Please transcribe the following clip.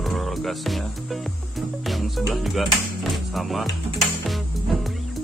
Gasnya. Yang sebelah juga sama.